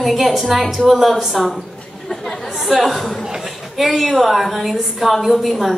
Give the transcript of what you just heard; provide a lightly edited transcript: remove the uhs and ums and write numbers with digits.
Gonna get tonight to a love song. So here you are, honey. This is called You'll Be My.